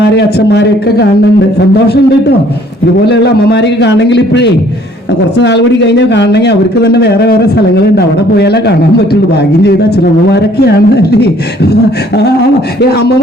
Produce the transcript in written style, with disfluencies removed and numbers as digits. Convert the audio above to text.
അച്ഛന്മാരെയൊക്കെ കാണുന്നുണ്ട്, സന്തോഷമുണ്ട് കേട്ടോ. ഇതുപോലെയുള്ള അമ്മമാരെയൊക്കെ കാണണമെങ്കിൽ ഇപ്പോഴേ കുറച്ച് നാൾ കൂടി കഴിഞ്ഞാൽ കാണണമെങ്കിൽ അവർക്ക് തന്നെ വേറെ വേറെ സ്ഥലങ്ങളുണ്ട്, അവിടെ പോയാലേ കാണാൻ പറ്റുള്ളൂ. ഭാഗ്യം ചെയ്ത അച്ഛനമ്മമാരൊക്കെയാണ് അല്ലേ? അമ്മ.